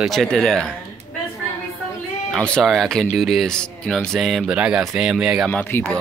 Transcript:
Check that out. Best friend, we so lit. I'm sorry I couldn't do this, you know what I'm saying? But I got family, I got my people.